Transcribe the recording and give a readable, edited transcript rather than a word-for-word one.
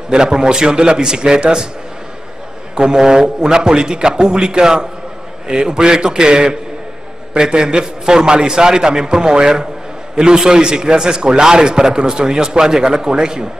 De la promoción de las bicicletas como una política pública, un proyecto que pretende formalizar y también promover el uso de bicicletas escolares para que nuestros niños puedan llegar al colegio.